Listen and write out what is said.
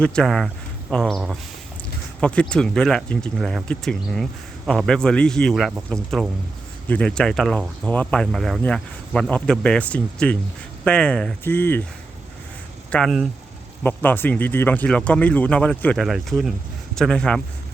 พื่อจะ เพราะคิดถึงด้วยแหละจริง ๆ แล้วคิดถึง เบเวอร์ลี่ฮิลล์แหละบอกตรงๆ อยู่ในใจตลอด เพราะว่าไปมาแล้วเนี่ย one of the best จริง ๆ แต่ที่ การ บอกต่อสิ่งดีๆ บางทีเราก็ไม่รู้นะว่าจะเกิดอะไรขึ้น ใช่ไหมครับ